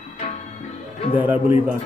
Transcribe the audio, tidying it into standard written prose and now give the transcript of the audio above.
that I believe I